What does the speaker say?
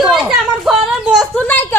হয়েছে? আমার ঘরের বস্তু নাই।